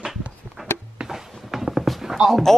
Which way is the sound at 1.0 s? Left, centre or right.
Right.